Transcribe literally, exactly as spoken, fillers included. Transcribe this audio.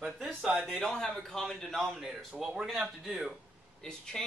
But this side, they don't have a common denominator. So what we're gonna have to do is change.